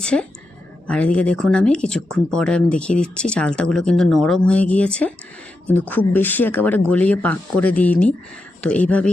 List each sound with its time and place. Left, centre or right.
0.0 s a woman's voice: centre